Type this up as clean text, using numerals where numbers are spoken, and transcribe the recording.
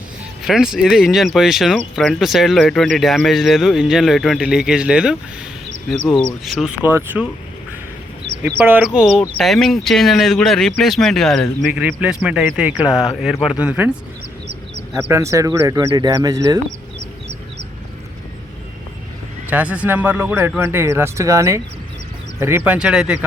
Friends, ఇది engine position. Front సైడ్లో ఎటువంటి డ్యామేజ్ లేదు, ఇంజన్లో ఎటువంటి లీకేజ్ లేదు. మీకు చూసుకోవచ్చు. ఇప్పటి వరకు టైమింగ్ చైన్ అనేది కూడా రీప్లేస్మెంట్ కాలేదు. మీకు రీప్లేస్మెంట్ అయితే ఇక్కడ ఏర్పడుతుంది friends. Apron side కూడా ఎటువంటి డ్యామేజ్ లేదు. చాసిస్ నెంబర్లో కూడా ఎటువంటి రస్ట్ కానీ రీపంచర్డ్ అయితే.